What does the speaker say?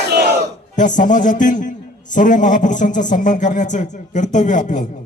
त्या समाजातील सर्व महापुरुषांचा सन्मान करण्याचं कर्तव्य आपलं.